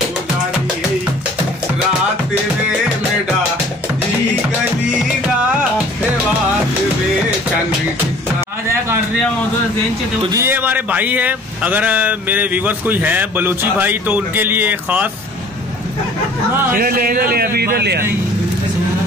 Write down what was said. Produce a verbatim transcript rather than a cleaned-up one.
रात वे मेरा जी गली दा। तो जी ये हमारे भाई हैं, अगर मेरे व्यूवर्स कोई है बलोची भाई तो उनके लिए ख़ास। इधर ले इधर ले अभी इधर ले।